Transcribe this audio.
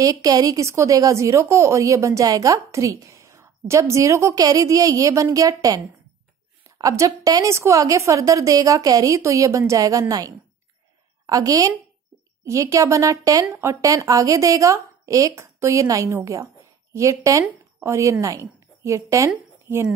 एक कैरी किसको देगा, 0 को, और ये बन जाएगा 3। जब 0 को कैरी दिया ये बन गया 10। अब जब 10 इसको आगे फर्दर देगा कैरी तो ये बन जाएगा 9। अगेन ये क्या बना 10, और 10 आगे देगा एक तो ये 9 हो गया। ये 10 और ये 9, ये 10, ये।